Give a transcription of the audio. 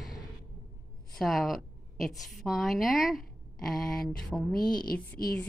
So it's finer, and for me it's easy.